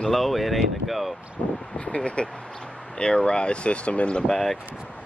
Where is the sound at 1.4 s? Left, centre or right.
Left.